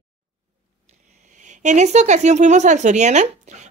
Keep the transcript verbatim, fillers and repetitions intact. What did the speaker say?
En esta ocasión fuimos al Soriana.